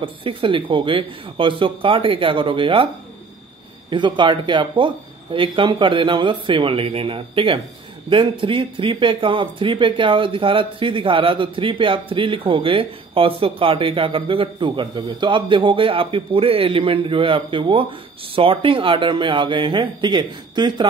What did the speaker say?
6 लिखोगे और इसको काट के क्या करोगे आप, इसको काट के आपको एक कम कर देना, मतलब 7 लिख देना, ठीक है। Then 3 पे कम, अब 3 पे क्या दिखा रहा, 3 दिखा रहा, तो 3 पे आप 3 लिखोगे और उसको काट के क्या कर दोगे, 2 कर दोगे। तो अब देखोगे आपके पूरे एलिमेंट जो है आपके वो सॉर्टिंग ऑर्डर में आ गए हैं, ठीक है। तो इस तरह।